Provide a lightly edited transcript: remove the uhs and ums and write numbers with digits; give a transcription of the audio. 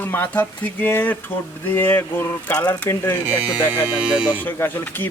মাথার থেকে ঠোঁট দিয়ে গরুর কালার প্রিন্ট একটু দেখায় দেন যে দর্শক আসলে কি।